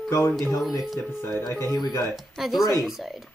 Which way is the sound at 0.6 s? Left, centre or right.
Centre.